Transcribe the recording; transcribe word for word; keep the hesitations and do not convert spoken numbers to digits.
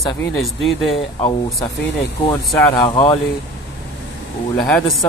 سفينة جديدة أو سفينة يكون سعرها غالي، ولهذا السبب.